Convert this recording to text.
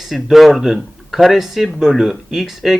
4'ün karesi bölü x.